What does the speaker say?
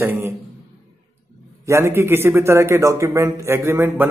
चाहिए, यानी कि किसी भी तरह के डॉक्यूमेंट एग्रीमेंट।